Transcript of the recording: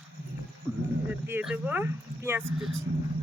এবার দিয়ে দেবো পেঁয়াজ কুচি।